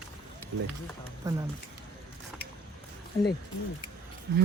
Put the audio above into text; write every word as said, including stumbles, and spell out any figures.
അല്ലേ? തന്നാണ് അല്ലേ?